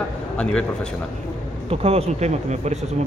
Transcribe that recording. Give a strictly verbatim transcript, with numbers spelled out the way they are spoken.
A nivel profesional. Tocabas un tema que me parece sumamente